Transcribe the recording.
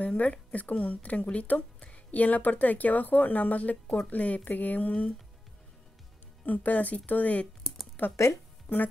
Pueden ver, es como un triangulito. Y en la parte de aquí abajo nada más le pegué un pedacito de papel, una